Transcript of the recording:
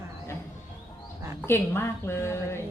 เก่งมากเลย